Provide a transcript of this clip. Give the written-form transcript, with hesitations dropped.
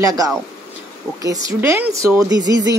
લગાવો. Okay student, so this is.